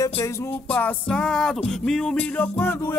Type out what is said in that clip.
Fez no passado, me humilhou quando eu